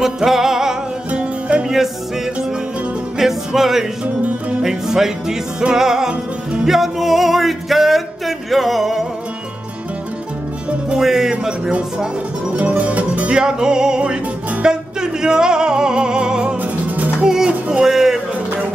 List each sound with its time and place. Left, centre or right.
0.0 s music: centre
3.2 s music: centre
4.0 s music: right
4.6 s music: centre
11.0 s music: centre
12.5 s music: right
13.4 s music: centre